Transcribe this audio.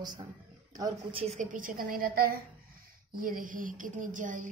और कुछ इसके पीछे का नहीं रहता है। ये देखिए कितनी जाली।